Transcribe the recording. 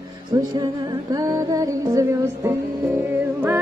Случайно падали звезды.